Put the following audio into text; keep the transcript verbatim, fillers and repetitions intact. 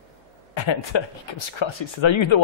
And uh, he comes across, he says, "Are you the